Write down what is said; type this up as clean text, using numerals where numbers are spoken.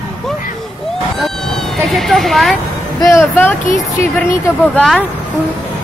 Takže tohle byl velký stříbrný tobogán.